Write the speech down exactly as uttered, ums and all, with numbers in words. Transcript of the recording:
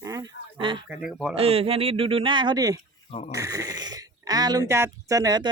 อ่ะ แค่นี้ก็พอแล้ว เออแค่นี้ดูดูหน้าเขาดิ อ๋ออ๋อ อ่าลุงจะเสนอตัว